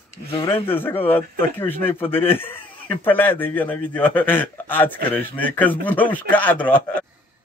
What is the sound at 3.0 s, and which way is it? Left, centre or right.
A man's voice, centre.